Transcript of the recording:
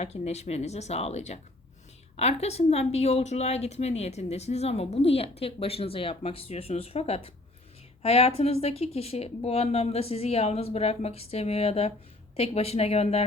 Sakinleşmenizi sağlayacak. Arkasından bir yolculuğa gitme niyetindesiniz ama bunu tek başınıza yapmak istiyorsunuz. Fakat hayatınızdaki kişi bu anlamda sizi yalnız bırakmak istemiyor ya da tek başına göndermek.